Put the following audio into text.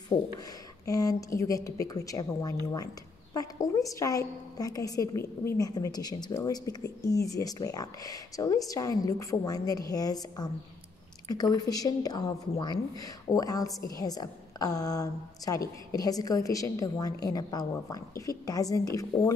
4. And you get to pick whichever one you want. But always try, like I said, we mathematicians, we always pick the easiest way out. So always try and look for one that has a coefficient of 1, or else it has a coefficient of 1 and a power of 1. If it doesn't, if all